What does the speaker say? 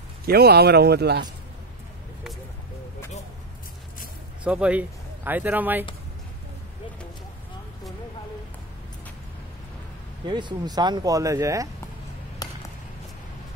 કેવું આમ રમતલા? સો પછી આય તો રમાય. કેવી સુમસાન કોલેજ હે.